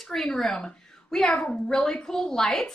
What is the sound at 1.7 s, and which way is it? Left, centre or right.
Speech, left.